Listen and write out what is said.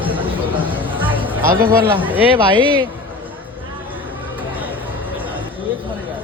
अजून कोणला? ए भाई.